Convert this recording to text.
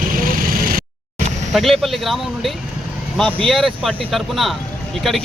తగిలేపల్లి గ్రామం నుండి మా బీఆర్ఎస్ పార్టీ తరఫున ఇక్కడికి.